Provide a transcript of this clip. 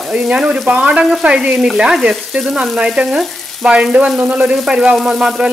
ഞാൻ ഒരുപാടങ്ങ് ഫ്രൈ ചെയ്യുന്നില്ല, ജസ്റ്റ് ഇത് നന്നായിട്ടങ്ങ് വഴണ്ട് വന്നു എന്നുള്ളൊരു പരിവാകുമ്പോൾ മാത്രമല്ല.